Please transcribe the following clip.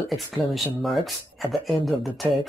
Exclamation marks at the end of the text.